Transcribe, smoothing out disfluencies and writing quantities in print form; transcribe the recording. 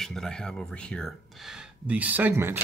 That I have over here. The segment